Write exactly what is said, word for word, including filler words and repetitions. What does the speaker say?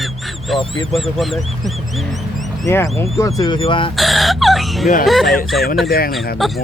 ตอบปิดเบิร์ทุกคนเลย เนี่ยหงจ้วนซือที่ว่า เนื้อใส่ใส่มันแดงๆเนี่ยครับ。